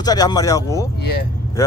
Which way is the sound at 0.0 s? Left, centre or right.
Centre.